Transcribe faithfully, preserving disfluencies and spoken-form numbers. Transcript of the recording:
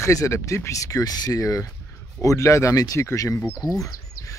Très adapté puisque c'est euh, au-delà d'un métier que j'aime beaucoup.